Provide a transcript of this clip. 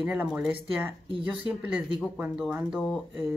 Viene la molestia y yo siempre les digo cuando ando